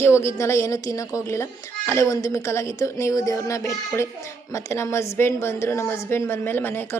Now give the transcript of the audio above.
ಹೋಗಿದ್ನಲ್ಲ, ಏನೂ ತಿನ್ನೋಕೆ ಹೋಗಲಿಲ್ಲ. ಅಲ್ಲೇ 1:45 ಆಗಿತ್ತು. ನೀವು ದೇವ್ರನ್ನ ಬೇಡ್ಕೊಳ್ಳಿ. ಮತ್ತು ನಮ್ಮ ಹಸ್ಬೆಂಡ್ ಬಂದರು. ನಮ್ಮ ಹಸ್ಬೆಂಡ್ ಬಂದಮೇಲೆ ಮನೆ.